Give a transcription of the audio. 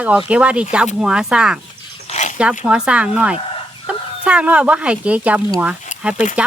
ออกเก๋ว่าที่จับหัวช้าง จับหัวช้างน้อย ช้างน้อยบ่ให้เก๋จับหัว ให้ไปจับ